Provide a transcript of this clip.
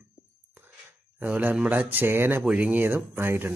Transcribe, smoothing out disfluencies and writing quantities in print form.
അതുപോലെ നമ്മുടെ ചേന പുഴുങ്ങിയതും ആയിട്ടുണ്ട്.